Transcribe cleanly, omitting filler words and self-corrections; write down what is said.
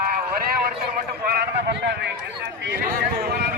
ஒரே ஒருத்தர் மட்டும் போராடினா பத்தாது.